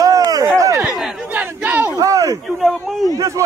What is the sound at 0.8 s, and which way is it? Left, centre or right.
Chatter, centre.